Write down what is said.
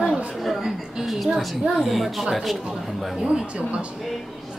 She's placing each vegetable one by one. おかしい。